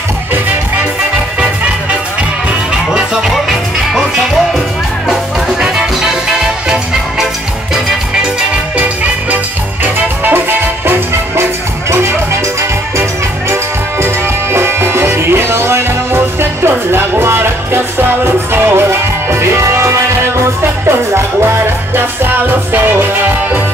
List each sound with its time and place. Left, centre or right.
2.9 s music: centre
5.6 s music: centre
11.9 s music: right
14.0 s music: right
21.1 s music: right